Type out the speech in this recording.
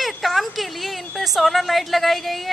काम के लिए इन पर सोलर लाइट लगाई गई है।